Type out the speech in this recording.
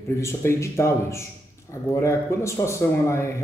Previsto até em edital isso. Agora, quando a situação ela é